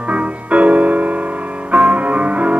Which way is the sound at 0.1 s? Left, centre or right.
Right.